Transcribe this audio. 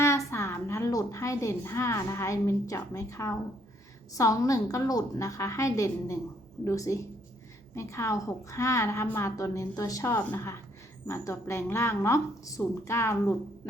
53นะคะหลุดให้เด่น 5 นะคะแอดมินเจาะไม่เข้า 21 ก็หลุดนะคะ ให้เด่น 1 ดูสิ ไม่เข้า 65 นะคะ มาตัวเน้นตัวชอบนะคะ มาตัวแปลงล่างเนาะ09 หลุด